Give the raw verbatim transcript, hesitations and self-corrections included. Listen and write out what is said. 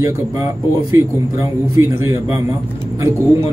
Yakaba o fi comprend wo fi na gaira bama alko.